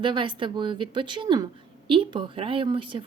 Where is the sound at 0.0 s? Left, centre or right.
Right.